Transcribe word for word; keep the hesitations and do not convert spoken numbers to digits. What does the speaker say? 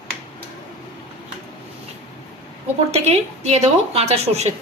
ওপর থেকে দিয়ে দেবো কাঁচা সর্ষের।